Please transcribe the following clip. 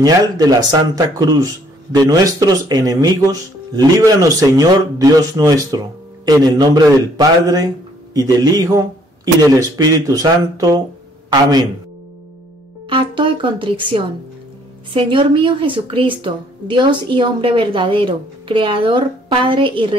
Señal de la Santa Cruz de nuestros enemigos, líbranos, Señor Dios nuestro, en el nombre del Padre, y del Hijo, y del Espíritu Santo. Amén. Acto de contrición. Señor mío Jesucristo, Dios y hombre verdadero, Creador, Padre y Rey.